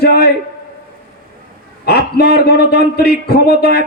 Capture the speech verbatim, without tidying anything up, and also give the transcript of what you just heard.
চাই, আপনার গণতান্ত্রিক ক্ষমতা।